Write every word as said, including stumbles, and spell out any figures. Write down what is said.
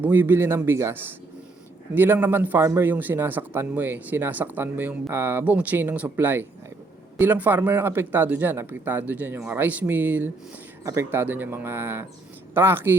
Bumibili ng bigas, hindi lang naman farmer yung sinasaktan mo eh. Sinasaktan mo yung ah, buong chain ng supply. Hindi lang farmer ang apektado dyan. Apektado dyan yung mga rice mill, apektado yung mga trucking.